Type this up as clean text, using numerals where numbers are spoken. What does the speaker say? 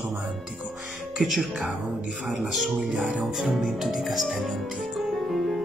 Romantico che cercavano di farla assomigliare a un frammento di castello antico.